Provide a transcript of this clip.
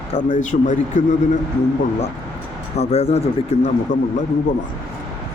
കാരണം യേശു മരിക്കുന്നതിന് മുമ്പുള്ള ആ വേദന തുടിക്കുന്ന മുഖമുള്ള രൂപമാണ്.